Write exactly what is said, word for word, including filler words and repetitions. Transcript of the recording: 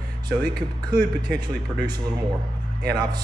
So it could, could potentially produce a little more. And I've